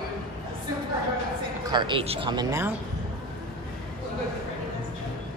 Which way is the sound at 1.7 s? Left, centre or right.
Centre.